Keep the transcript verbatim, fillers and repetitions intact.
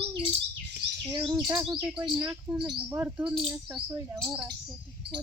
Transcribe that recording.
એ રૂંધા સુધી કોઈ નાખવું નથી, બરધું ની આસપાસ સોયડા વરાશે.